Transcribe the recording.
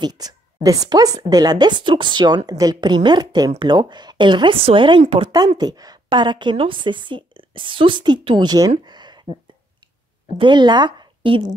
Después de la destrucción del primer templo, el rezo era importante para que no se sustituyen de la